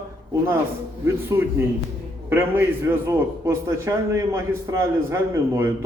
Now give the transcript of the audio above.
У нас відсутній прямий зв'язок постачальної магістралі з гальмівною.